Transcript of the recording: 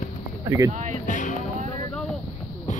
You're good.